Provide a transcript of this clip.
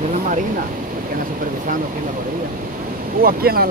Es la marina, que anda supervisando aquí en las orillas. O aquí en la